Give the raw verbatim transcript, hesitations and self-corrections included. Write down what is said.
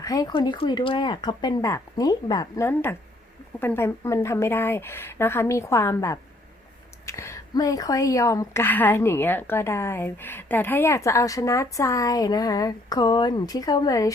ให้คนที่คุยด้วยอ่ะเขาเป็นแบบนี้แบบนั้นแต่ เป็นไปมันทำไม่ได้นะคะ มีความแบบ ไม่ค่อยยอมกันอย่างเงี้ยก็ได้ แต่ถ้าอยากจะเอาชนะใจนะคะ คนที่เข้ามาใน